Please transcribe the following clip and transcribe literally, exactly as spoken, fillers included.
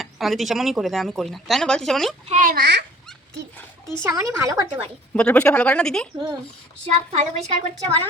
আমাদের তিশামণি করে দেয়, আমি করি না, তাই না বল তিশামণি? হ্যাঁ মা, তিশামণি ভালো করতে পারে। বোতল পরিষ্কার ভালো করে না দিদি? হুম, সব ভালো পরিষ্কার করছে বলো।